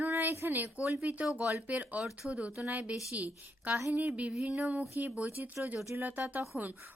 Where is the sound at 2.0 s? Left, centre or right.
Centre.